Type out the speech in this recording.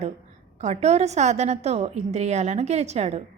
కఠోర సాధనతో ఇంద్రియాలను గెలిచాడు.